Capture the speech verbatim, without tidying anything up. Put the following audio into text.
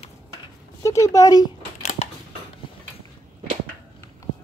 It's okay, buddy.